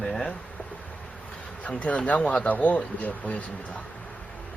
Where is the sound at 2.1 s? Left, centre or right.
Left.